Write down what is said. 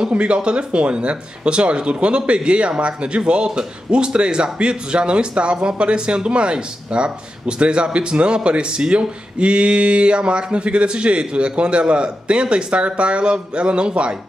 Comigo ao telefone, né? Falou assim: ó, Getúlio, quando eu peguei a máquina de volta, os três apitos já não estavam aparecendo mais, tá? Os três apitos não apareciam e a máquina fica desse jeito. É quando ela tenta startar, ela não vai.